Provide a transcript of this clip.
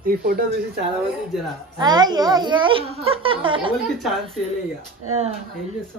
ఈ ఫోటో చూసి చాలా మంది జర ఎవరికి ఛాన్స్ ఇవ్వలే ఇక. ఏం చేస్తాం.